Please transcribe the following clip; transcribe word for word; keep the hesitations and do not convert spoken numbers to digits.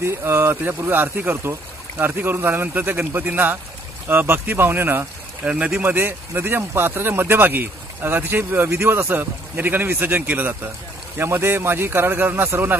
त्याच्यापूर्वी आरती करतो. आरती करून झाल्यानंतर त्या गणपतींना भक्तिभावनेनं नदीमध्ये, नदीच्या पात्राच्या मध्यभागी अतिशय विधिवत असं या ठिकाणी विसर्जन केलं जातं. यामध्ये माझी कराडकरांना सर्व नागरिक.